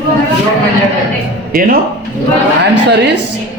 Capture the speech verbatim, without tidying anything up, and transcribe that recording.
ಏನು? Answer is.